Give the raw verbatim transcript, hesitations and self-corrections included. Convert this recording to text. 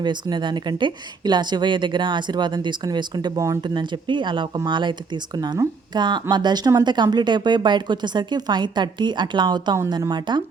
వేసుకునే దానికంటే ఇలా శివయ్య దగ్గర ఆశీర్వాదం తీసుకుని వేసుకుంటే బాగుంటుందని చెప్పి అలా ఒక మాల అయితే తీసుకున్నాను. ఇంకా మా దర్శనం అంతా కంప్లీట్ అయిపోయి బయటకు వచ్చేసరికి ఫైవ్ థర్టీ అట్లా అవుతా ఉందన్నమాట.